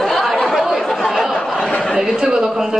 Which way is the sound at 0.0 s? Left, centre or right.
Centre.